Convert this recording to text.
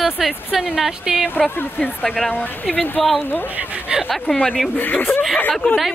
Да са изписани нашите профили в Инстаграма. Евентуално. Ако младим. Ако дай